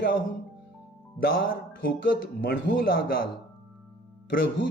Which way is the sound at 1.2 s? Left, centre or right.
Left.